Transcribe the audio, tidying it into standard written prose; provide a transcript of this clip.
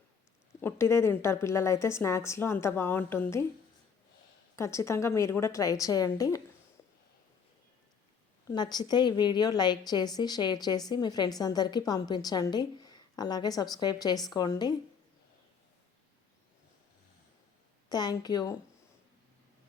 ఉట్టిదే తింటారు పిల్లలు అయితే స్నాక్స్లో, అంత బాగుంటుంది. ఖచ్చితంగా మీరు కూడా ట్రై చేయండి. నచ్చితే ఈ వీడియో లైక్ చేసి షేర్ చేసి మీ ఫ్రెండ్స్ అందరికీ పంపించండి. అలాగే సబ్స్క్రైబ్ చేసుకోండి. Thank you.